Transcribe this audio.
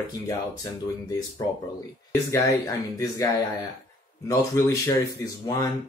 Working out and doing this properly. This guy, I not really sure if this one.